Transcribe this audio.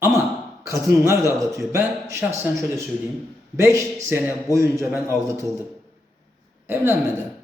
Ama kadınlar da aldatıyor. Ben şahsen şöyle söyleyeyim. 5 sene boyunca ben aldatıldım. Evlenmeden.